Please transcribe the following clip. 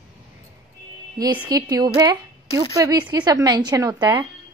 ये इसकी ट्यूब है, ट्यूब पे भी इसकी सब मेंशन होता है।